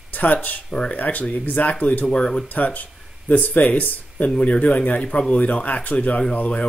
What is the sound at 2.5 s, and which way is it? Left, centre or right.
Speech, left.